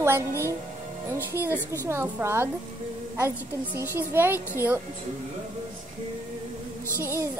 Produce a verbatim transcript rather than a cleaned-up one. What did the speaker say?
Wendy, and she's a Squishmallow frog. As you can see, she's very cute. She is.